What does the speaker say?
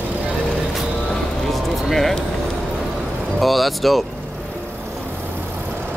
You just do it from here, right? Oh, that's dope.